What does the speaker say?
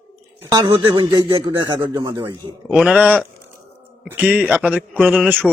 মারফতে পঞ্চায়েতে একটা কাগজ জমা দেওয়াইছে। ওনারা কি আপনাদের কোনো ধরনের?